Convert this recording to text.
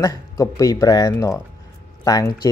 ណា copy brand នោះតាំង។